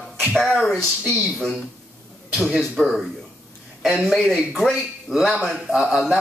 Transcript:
Carried Stephen to his burial and made a great lamentation.